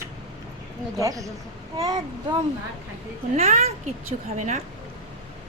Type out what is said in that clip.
একদম না, কিচ্ছু খাবে না।